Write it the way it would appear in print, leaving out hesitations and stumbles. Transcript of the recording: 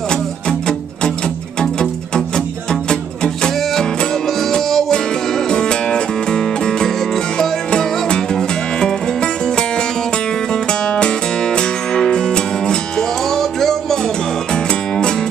Georgia mama.